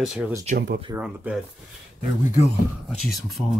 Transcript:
Here, let's jump up here on the bed. There we go. Oh, jeez, I'm falling.